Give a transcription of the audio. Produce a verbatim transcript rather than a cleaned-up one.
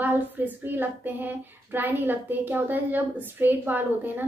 बाल फ्रिज लगते हैं, ड्राई नहीं लगते। क्या होता है जब स्ट्रेट बाल होते हैं ना।